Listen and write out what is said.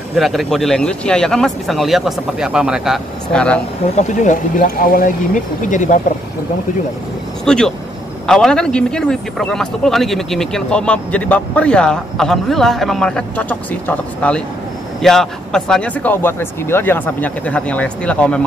Gerak-gerik body language-nya, ya kan Mas bisa ngeliat lah seperti apa mereka sekarang. Menurut kamu setuju nggak dibilang awalnya gimmick tapi jadi baper? Menurut kamu setuju nggak? Setuju. Awalnya kan gimmicknya di program Mas Tukul kan gimmick-gimmickin, kalau mau jadi baper ya alhamdulillah emang mereka cocok sih, cocok sekali. Ya pesannya sih kalau buat Rizky Billar jangan sampai nyakitin hatinya Lesti lah kalau memang.